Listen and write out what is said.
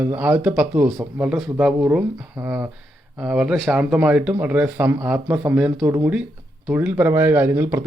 ആദ്യത്തെ 10 ദിവസം വളരെ ശ്രദ്ധാപൂർവം, വളരെ ശാന്തമായിട്ടും വളരെ ആത്മസംയമനത്തോടും കൂടി തൊഴിൽപരമായ കാര്യങ്ങൾ.